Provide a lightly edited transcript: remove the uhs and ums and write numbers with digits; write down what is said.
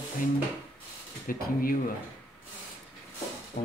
Open the TeamViewer.